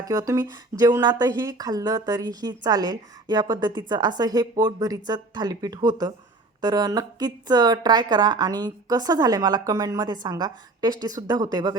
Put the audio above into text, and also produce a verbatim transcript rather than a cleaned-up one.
किंवा तुम्ही जेवणातही खाल्लं तरीही चालेल. या पद्धतीचं असं हे पोटभरीचं थालीपीठ होतं. तर नक्कीच ट्राय करा आणि कसं झालं मला कमेंटमध्ये सांगा. टेस्टीसुद्धा होते बघा.